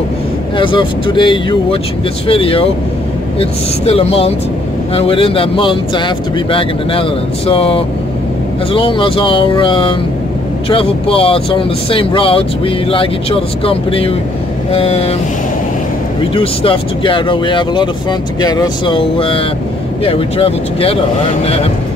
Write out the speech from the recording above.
As of today, you watching this video, it's still a month, and within that month I have to be back in the Netherlands. So as long as our travel paths are on the same route, we like each other's company, we do stuff together, we have a lot of fun together. So yeah, we travel together, and